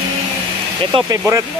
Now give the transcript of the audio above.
Ito, favorite.